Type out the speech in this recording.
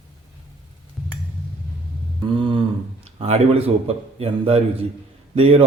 അടിപൊളി, സൂപ്പർ. എന്താ രുചി! ഇത് ഈ ഒരു.